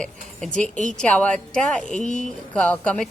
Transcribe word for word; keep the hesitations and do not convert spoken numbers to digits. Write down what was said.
যে এই চাওয়াটা, এই কমিটমেন্ট।